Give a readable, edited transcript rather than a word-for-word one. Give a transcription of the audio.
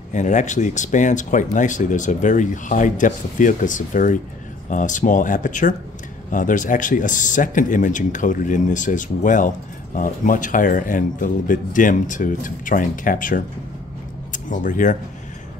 And it actually expands quite nicely. There's a very high depth of field because it's a very small aperture. There's actually a second image encoded in this as well, much higher and a little bit dim to try and capture over here.